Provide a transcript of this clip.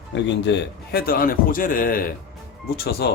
여기 이제 헤드 안에 호젤에 묻혀서.